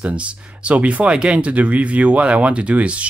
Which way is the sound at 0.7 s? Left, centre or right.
Right.